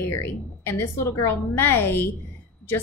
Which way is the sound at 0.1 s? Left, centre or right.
Left.